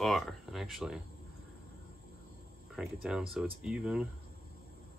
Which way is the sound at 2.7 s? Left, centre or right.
Centre.